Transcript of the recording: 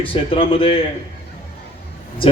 क्षेत्रामध्ये.